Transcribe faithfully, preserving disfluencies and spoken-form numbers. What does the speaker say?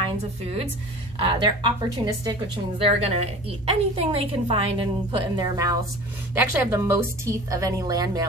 Kinds of foods. Uh, they're opportunistic, which means they're gonna eat anything they can find and put in their mouths. They actually have the most teeth of any land mammal.